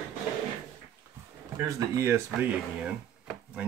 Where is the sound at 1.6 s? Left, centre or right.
Right.